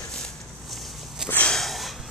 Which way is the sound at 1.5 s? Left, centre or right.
Centre.